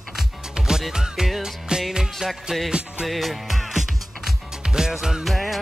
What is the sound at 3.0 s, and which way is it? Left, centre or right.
Music, centre.